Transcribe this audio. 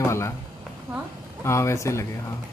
वाला। हाँ हाँ वैसे लगे। हाँ।